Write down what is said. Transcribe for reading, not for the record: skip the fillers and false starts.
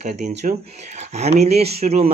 दिन्छु। हामीले सुरुमा।